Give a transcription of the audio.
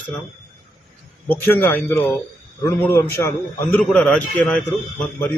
ముఖ్యంగా ఇందులో 2-3 అంశాలు, అందరూ కూడా రాజకీయ నాయకుడు మరియు.